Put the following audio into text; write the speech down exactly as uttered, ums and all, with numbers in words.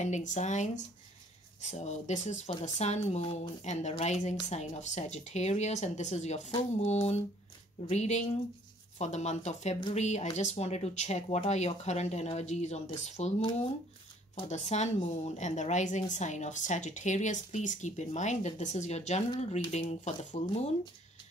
Ascending signs. So this is for the sun, moon, and the rising sign of Sagittarius, and this is your full moon reading for the month of February. I just wanted to check what are your current energies on this full moon for the sun, moon, and the rising sign of Sagittarius. Please keep in mind that this is your general reading for the full moon.